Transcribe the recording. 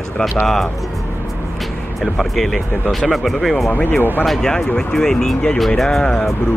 Se trata el Parque del Este. Entonces me acuerdo que mi mamá me llevó para allá, yo vestido de ninja, yo era Bruce.